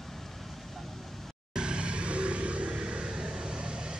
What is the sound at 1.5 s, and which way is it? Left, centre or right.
Vehicle, right.